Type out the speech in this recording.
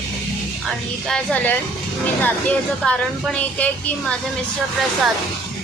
आणि काय झालं आहे, मी जाते याचं कारण पण एक आहे की माझे मिस्टर प्रसाद.